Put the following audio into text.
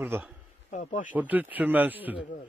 Burada. Hə, baş. Bu düz sürmənin üstüdür.